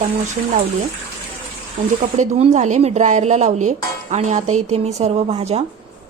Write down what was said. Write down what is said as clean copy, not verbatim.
Machine लावली आहे, म्हणजे कपडे धुवून झाले, मी ड्रायरला लावली आहे. आणि आता इथे मी सर्व भाज्या.